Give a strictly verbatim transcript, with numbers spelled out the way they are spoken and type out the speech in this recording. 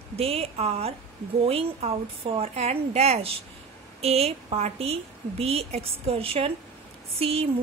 They are going out for an dash. A party, B excursion, C.